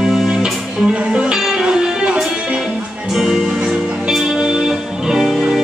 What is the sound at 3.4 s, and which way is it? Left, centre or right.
Music, centre.